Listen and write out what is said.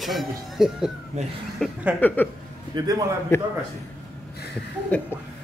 Ja tema läheb nüüd tagasi.